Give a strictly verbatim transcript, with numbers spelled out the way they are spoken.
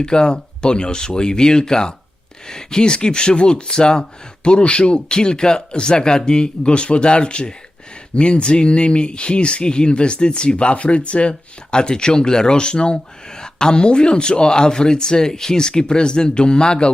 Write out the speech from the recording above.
Poniosło i wilka. Chiński przywódca poruszył kilka zagadnień gospodarczych, między innymi chińskich inwestycji w Afryce, a te ciągle rosną, a mówiąc o Afryce, chiński prezydent domagał